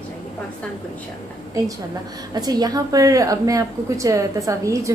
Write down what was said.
चाहिए पाकिस्तान को इंशाअल्लाह। इंशाअल्लाह। अच्छा, यहाँ पर अब मैं आपको कुछ तस्वीर जो